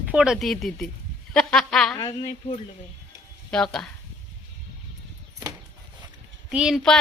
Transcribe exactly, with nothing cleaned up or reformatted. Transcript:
फोडत येते ती. आज नाही फोडलं बाई. हो का, तीन पार.